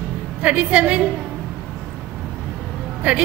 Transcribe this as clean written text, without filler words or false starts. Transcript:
37.